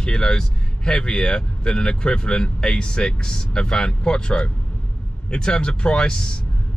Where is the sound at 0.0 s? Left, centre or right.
Centre.